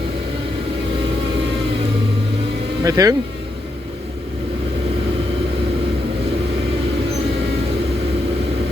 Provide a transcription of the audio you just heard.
ไม่ถึง